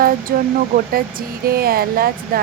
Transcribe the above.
তার জন্য গোটা জিরে, এলাচ।